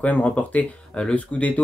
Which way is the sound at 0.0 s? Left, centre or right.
Left.